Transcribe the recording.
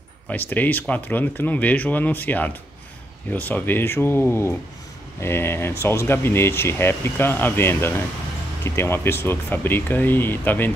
Faz 3, 4 anos que eu não vejo anunciado. Eu só vejo só os gabinetes réplica à venda, né? Que tem uma pessoa que fabrica e está vendendo.